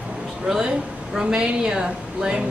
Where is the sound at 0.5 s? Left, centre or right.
Centre.